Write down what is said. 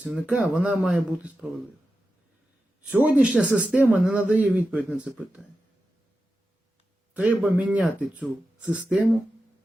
Працівника, вона має бути справедлива. Сьогоднішня система не надає відповідь на це питання. Треба міняти цю систему.